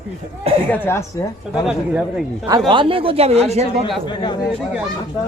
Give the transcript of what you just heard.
ঠিক আছে, আসছে, হ্যাঁ? যাবে নাকি? আর ঘর নেই, কোথায় যাবে? এই শেষ ঘর তো।